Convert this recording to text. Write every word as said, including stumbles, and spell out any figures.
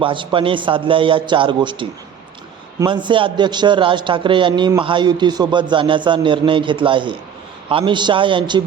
भाजपाने साधल्या या चार गोष्टी. मनसे अध्यक्ष राज ठाकरे यांनी महायुतीसोबत जाण्याचा निर्णय घेतला आहे. अमित शहा यांची.